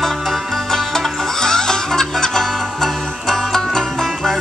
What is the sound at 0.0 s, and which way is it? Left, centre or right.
Music, centre.